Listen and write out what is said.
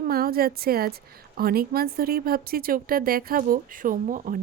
মাও যাচ্ছে আজ। অনেক মাস ধরেই ভাবছি চোখটা দেখাবো। সৌম্য।